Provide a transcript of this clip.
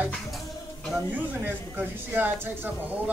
But I'm using this because you see how it takes up a whole lot.